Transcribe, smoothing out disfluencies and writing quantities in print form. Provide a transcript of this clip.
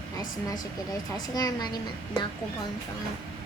말씀하시기를 자식을 많이 낳고 번성한.